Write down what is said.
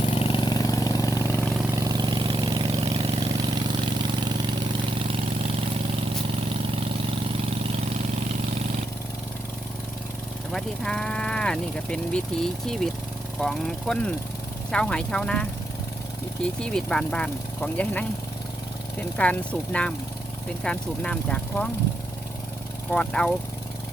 สวัสดีค่ะ นี่ก็เป็นวิถีชีวิตของคนชาวไร่ชาวนา วิถีชีวิตบ้านๆของยายใน เป็นการสูบน้ำเป็นการสูบน้ำจากคลอง กอดเอา